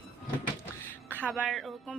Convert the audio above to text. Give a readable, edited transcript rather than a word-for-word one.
খাবার ওরকম।